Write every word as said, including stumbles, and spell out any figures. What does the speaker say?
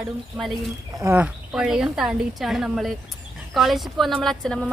മലയും ആ പുഴയും താണ്ടിയിട്ടാണ് നമ്മൾ കോളേജിൽ പോകാൻ. നമ്മൾ അച്ഛനമ്മ.